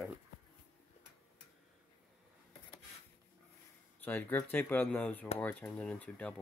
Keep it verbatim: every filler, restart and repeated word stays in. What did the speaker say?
So I had grip tape on those before I turned it into double.